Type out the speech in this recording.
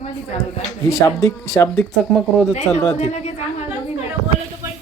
ही शाब्दिक शाब्दिक चकमक रोजच चालू राहते. लगेच आम्हाला दोघींना. बोलतो पण.